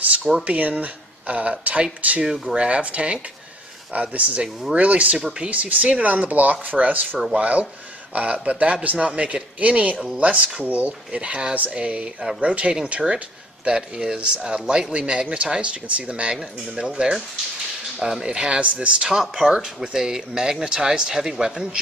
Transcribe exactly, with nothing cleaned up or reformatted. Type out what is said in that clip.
Scorpion uh, Type two Grav Tank. Uh, this is a really super piece. You've seen it on the block for us for a while, uh, but that does not make it any less cool. It has a, a rotating turret that is uh, lightly magnetized. You can see the magnet in the middle there. Um, it has this top part with a magnetized heavy weapon.